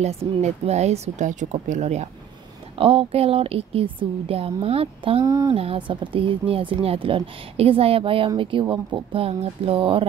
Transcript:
Menit wae sudah cukup ya, Lur, ya. Oke, Lur, iki sudah matang. Nah, seperti ini hasilnya, Lur. Iki sayap ayam iki empuk banget, Lur.